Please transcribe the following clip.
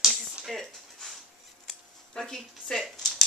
This is it. Lucky, sit.